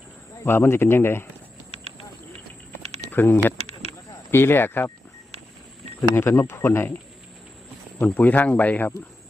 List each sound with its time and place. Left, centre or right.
0.4 s speech: left
3.1 s speech: left
6.0 s speech: left
7.9 s speech: left